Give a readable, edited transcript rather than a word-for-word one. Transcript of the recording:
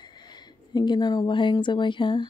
Hinkhe norok bahai wngjakbaikha.